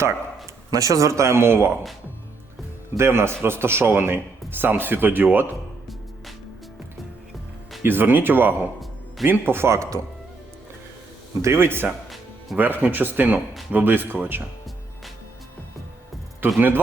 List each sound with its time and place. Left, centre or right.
0.7 s speech: right
3.0 s a man's voice: right
7.8 s a man's voice: right
11.4 s a man's voice: right
16.6 s a man's voice: right